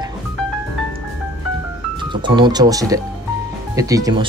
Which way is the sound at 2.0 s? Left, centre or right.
Centre.